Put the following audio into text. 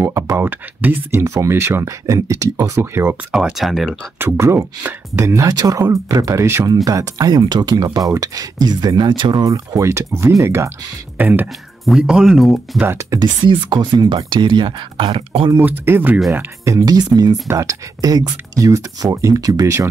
About this information, and it also helps our channel to grow. The natural preparation that I am talking about is the natural white vinegar, and we all know that disease-causing bacteria are almost everywhere, and this means that eggs used for incubation.